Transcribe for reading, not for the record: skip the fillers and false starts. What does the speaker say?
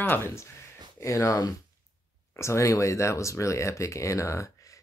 Robbins. And so anyway, that was really epic. And